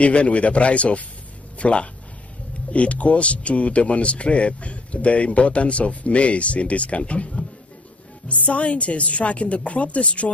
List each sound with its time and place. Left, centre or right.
0.0 s speech: left